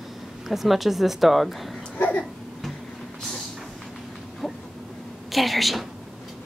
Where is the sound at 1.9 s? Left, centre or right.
Left.